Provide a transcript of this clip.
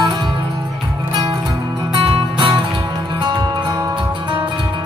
(no speech)